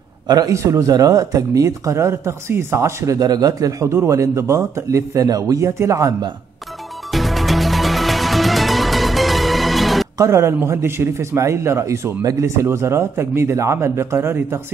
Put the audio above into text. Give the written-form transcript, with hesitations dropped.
رئيس الوزراء تجميد قرار تخصيص 10 درجات للحضور والانضباط للثانوية العامة. قرر المهندس شريف إسماعيل رئيس مجلس الوزراء تجميد العمل بقرار تخصيص.